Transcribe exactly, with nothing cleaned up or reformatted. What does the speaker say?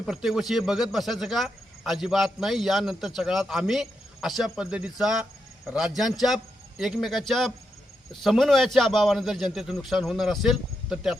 प्रत्येक वर्षी हे बघत बसायचं का? अजिबात नाही. यानंतरच्या काळात आम्ही अशा पद्धतीचा राज्यांच्या एकमेकाच्या समन्वयाच्या अभावानं जर जनतेचं नुकसान होणार असेल तर त्यात.